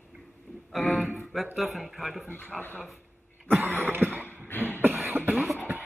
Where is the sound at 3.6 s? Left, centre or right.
Right.